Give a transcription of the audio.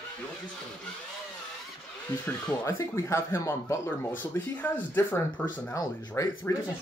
He's pretty cool. I think we have him on Butler mode, so he has different personalities, right? Three different.